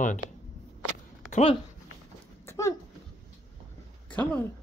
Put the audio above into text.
On. Come on. Come on. Come on.